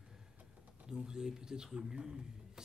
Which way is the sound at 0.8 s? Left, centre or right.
Centre.